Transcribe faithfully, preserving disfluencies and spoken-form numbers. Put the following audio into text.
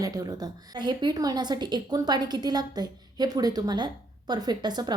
ठेवलं होतं. हे पीठ मळण्यासाठी एकूण पाणी किती लागतंय हे पुढे तुम्हाला परफेक्ट असं.